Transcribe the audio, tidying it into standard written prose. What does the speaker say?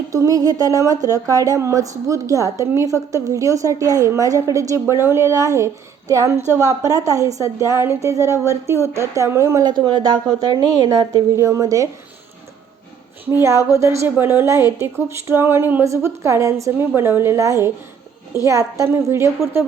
तुम्ही घेताना मात्र काड्या मजबूत घ्या. तर मी फक्त व्हिडिओसाठी आहे, माझ्याकडे जे बनवलेलं आहे ते आमचं वापरात आहे सध्या आणि ते जरा वरती होतं, त्यामुळे मला तुम्हाला दाखवता नाही येणार ते व्हिडिओमध्ये. मी या अगोदर जे बनवलं आहे ते खूप स्ट्रॉंग आणि मजबूत काड्यांचं मी बनवलेलं आहे. हे आत्ता मी व्हिडिओपुरतं.